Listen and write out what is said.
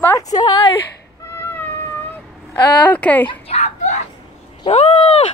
Max, say hi. Okay. Oh.